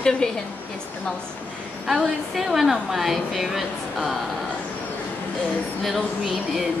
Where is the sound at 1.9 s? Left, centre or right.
Centre.